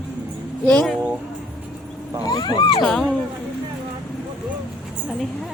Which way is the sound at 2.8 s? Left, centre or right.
Centre.